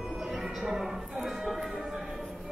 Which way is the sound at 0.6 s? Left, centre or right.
Centre.